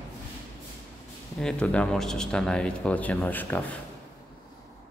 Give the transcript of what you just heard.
И туда можете установить платяной шкаф.